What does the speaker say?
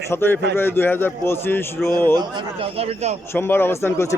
17 ফেব্রুয়ারি 2025 রোজ সোমবার অবস্থান করছি।